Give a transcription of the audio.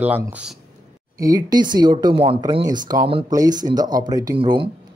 Lungs. EtCO2 monitoring is commonplace in the operating room.